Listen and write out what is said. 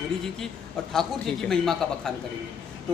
जी की और ठाकुर जी की महिमा का बखान करेंगे। तो।